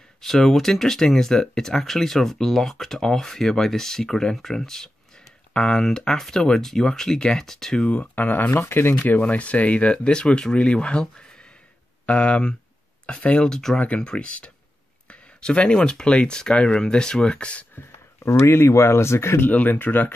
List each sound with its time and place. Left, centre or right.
0.2 s speech: centre
7.8 s speech: left
9.2 s speech: left
13.5 s speech: centre
13.7 s speech: left
18.2 s speech: left
19.4 s speech: left